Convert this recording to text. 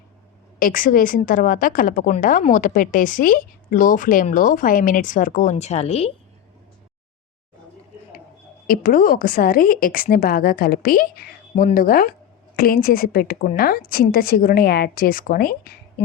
Eggs వేసిన తర్వాత కలపకుండా మూత పెట్టేసి లో ఫ్లేమ్లో 5 మినిట్స్ వరకు ఉంచాలి. ఇప్పుడు ఒకసారి ఎగ్స్ని బాగా కలిపి ముందుగా క్లీన్ చేసి పెట్టుకున్న చింత చిగురుని యాడ్ చేసుకొని.